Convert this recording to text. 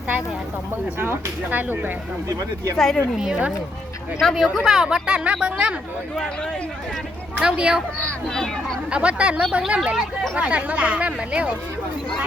ใช่ไปอะตอมเบิ้งเอาถ่ายรูปไป ใส่เดี๋ยวนี้ น้องบิวคือเบาบอตันมาเบิ้งน้ำ น้องบิว เอาบอตันมาเบิ้งน้ำเลยบอตันมาเบิ้งน้ำมาเร็ว